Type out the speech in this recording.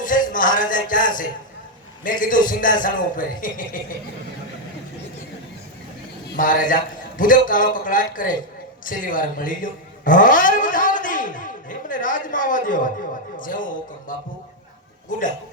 છે મહારાજા ક્યાં છે? મેં કીધું સિંહાસન ઉપર. મહારાજા ભૂદેવ કાળો કકળાટ કરે, છેલ્લી વાર મળી ગયો. હર બધાવતી એમને રાજમાં આવવા દ્યો. જેવો હુકમ બાપુ. ગુડા.